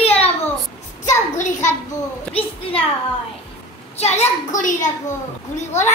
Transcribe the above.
এড়াবো, সব ঘুড়ি কাটবো, বৃষ্টি না হয়। চলো ঘুড়ি রাখো, ঘুড়ি।